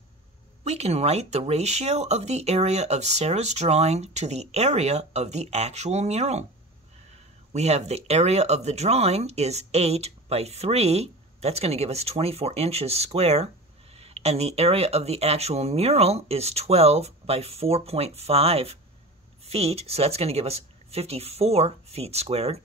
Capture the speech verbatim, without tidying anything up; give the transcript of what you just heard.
We can write the ratio of the area of Sarah's drawing to the area of the actual mural. We have the area of the drawing is eight by three. That's going to give us twenty-four inches square. And the area of the actual mural is twelve by four point five feet. So that's going to give us fifty-four feet squared.